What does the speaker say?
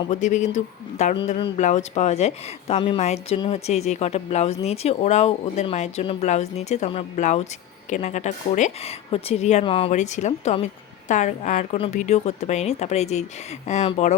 নবদ্বীপে কিন্তু দারুণ দারুণ ব্লাউজ পাওয়া যায়। তো আমি মায়ের জন্য হচ্ছে এই যে কটা ব্লাউজ নিয়েছি, ওরাও ওদের মায়ের জন্য ব্লাউজ নিয়েছে। তো আমরা ব্লাউজ কেনাকাটা করে হচ্ছে রিয়ার মামা বাড়ি ছিলাম। তো আমি তার আর কোনো ভিডিও করতে পারিনি। তারপরে এই যে বড়।